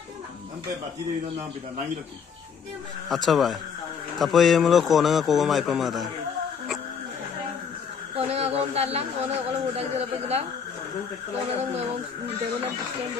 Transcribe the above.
Accha bai, kapé émílo konéng kogom aipé méda? Konéng agom tatlang, konéng okolo hurdak jolopé gílang. Konéng mébom dorunam.